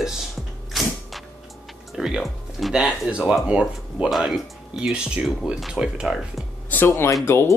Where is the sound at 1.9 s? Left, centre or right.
Centre.